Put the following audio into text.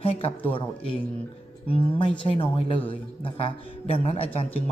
ให้กับตัวเราเองไม่ใช่น้อยเลยนะคะ ดังนั้นอาจารย์จึง